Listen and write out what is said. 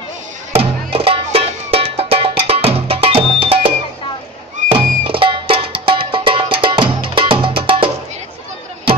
(no speech)